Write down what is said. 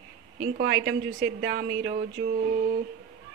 ఇంకో ఐటెం చూసేద్దాం ఈరోజు.